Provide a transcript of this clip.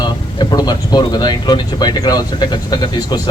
ఎప్పుడు మర్చిపోరు కదా, ఇంట్లో నుంచి బయటకు రావాల్సి ఉంటే ఖచ్చితంగా తీసుకొస్తారు.